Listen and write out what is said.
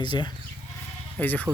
এই যে ফুল।